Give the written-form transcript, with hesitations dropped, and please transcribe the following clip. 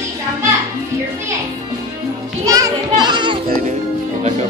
Jump up. Do your plies. Stand up. Go back over.